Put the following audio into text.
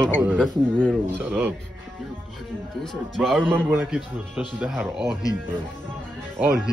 I would definitely wear those. Shut up. You're bugging. Those are Bro, I remember when I came to the stretches, they had all heat, bro. All heat.